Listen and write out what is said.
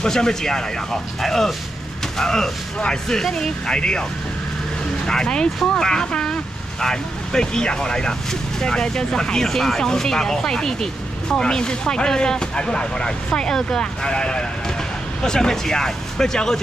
我啥物食来啦吼？来二，来二，来四，这里来六，来，没错，八八。来八支啦吼来啦。这个就是海鲜兄弟的帅弟弟，后面是帅哥哥，来过来过来，帅二哥啊！来来来来来来，我啥物食的？欲食好。